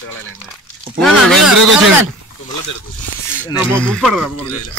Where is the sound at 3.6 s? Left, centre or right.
Centre.